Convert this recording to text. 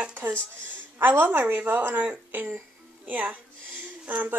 Because I love my Revo, and yeah. But